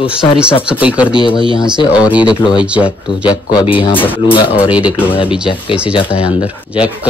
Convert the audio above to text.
तो सारी साफ सफाई कर दी है भाई यहाँ से। और ये देख लो भाई जैक, तो जैक को अभी यहाँ पर लूंगा। और ये देख लो भाई अभी जैक कैसे जाता है अंदर। जैक।